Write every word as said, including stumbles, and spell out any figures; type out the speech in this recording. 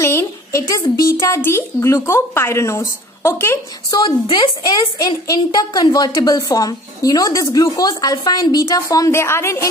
It is beta D glucopyranose. Okay, so this is in interconvertible form. You know, this glucose alpha and beta form, they are in